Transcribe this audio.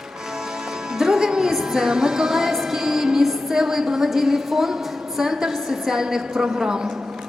Друге місце — Миколаївський місцевий благодійний фонд «Центр соціальних програм».